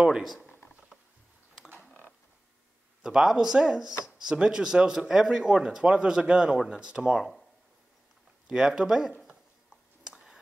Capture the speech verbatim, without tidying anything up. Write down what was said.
Authorities. The Bible says, submit yourselves to every ordinance. What if there's a gun ordinance tomorrow? You have to obey it.